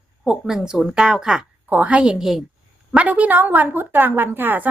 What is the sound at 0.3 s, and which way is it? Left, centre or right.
A woman's voice, centre.